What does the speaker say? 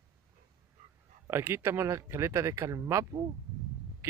Aquí estamos en la caleta de Carmapu, que